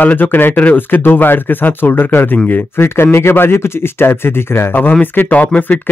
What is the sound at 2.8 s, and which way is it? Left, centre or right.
Speech, left.